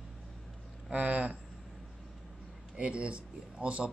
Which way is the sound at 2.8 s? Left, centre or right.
Right.